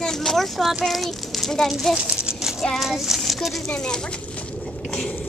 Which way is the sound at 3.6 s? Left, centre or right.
Centre.